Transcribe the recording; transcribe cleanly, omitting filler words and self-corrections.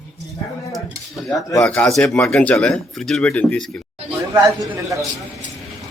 కాసేపు మగ్గించాలి, ఫ్రిడ్జ్లో పెట్టి తీసుకెళ్ళి.